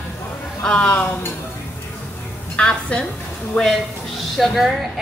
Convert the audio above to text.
Absinthe with sugar.